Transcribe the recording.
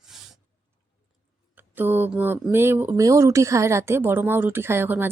তো মেয়েও রুটি খায় রাতে, বড় মাও রুটি খায় এখন মাঝে।